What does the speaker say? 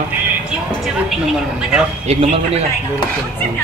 एक नंबर बनेगा। एक नंबर बनेगा। बिल्कुल।